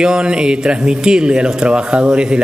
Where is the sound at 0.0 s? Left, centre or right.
Centre.